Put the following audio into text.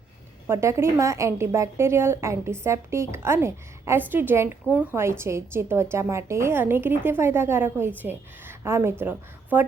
ફટકડીમાં antibacterial, antiseptic અને એસ્ટ્રિજેન્ટ ગુણ હોય છે, જે ત્વચા માટે અનેક રીતે ફાયદાકારક હોય છે. હા મિત્રો.